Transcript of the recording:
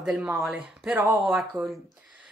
Del male, però ecco.